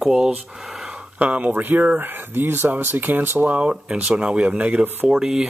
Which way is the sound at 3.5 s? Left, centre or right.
Right.